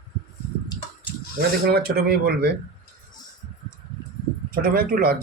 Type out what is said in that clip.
এবার দেখুন আমার ছোটো মেয়ে বলবে, ছোটো মেয়ে একটু লজ্জা।